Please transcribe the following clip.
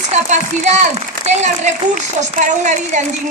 Discapacidad tengan recursos para una vida en dignidad.